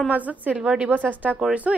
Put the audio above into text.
মাজত চিলভাৰ দিব চেষ্টা কৰিছোঁ।